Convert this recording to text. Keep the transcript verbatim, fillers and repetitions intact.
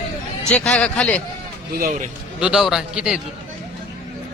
Check आहे का खाली? दुधावर आहे. दुधावर आहे. किती आहे दूध?